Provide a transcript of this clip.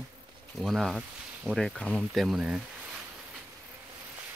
워낙 올해 가뭄 때문에.